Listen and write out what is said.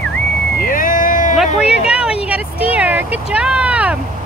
Yeah! Look where you're going. You got to steer. Good job.